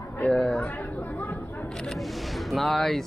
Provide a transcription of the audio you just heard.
Yeah. Nice.